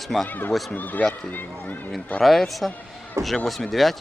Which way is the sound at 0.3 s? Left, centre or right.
Left.